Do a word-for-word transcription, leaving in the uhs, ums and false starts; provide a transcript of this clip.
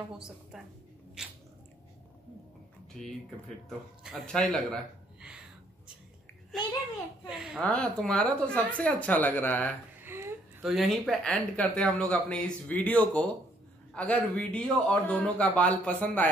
हो सकता है। ठीक है, फिर तो अच्छा ही लग रहा है। मेरा भी अच्छा है। हाँ, तुम्हारा तो सबसे अच्छा लग रहा है। तो यहीं पे एंड करते हैं हम लोग अपने इस वीडियो को। अगर वीडियो और दोनों का बाल पसंद आया।